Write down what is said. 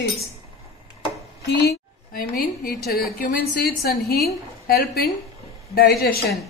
Seeds. Hing, I mean cumin seeds and hing help in digestion.